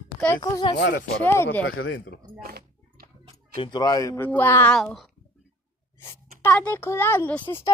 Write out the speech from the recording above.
Che cosa Nu are afară, succede? Pleacă dentro. Da. Pentru Wow! Sta decolando, si sta.